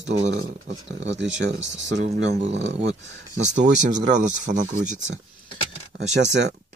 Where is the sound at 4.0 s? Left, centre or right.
Right.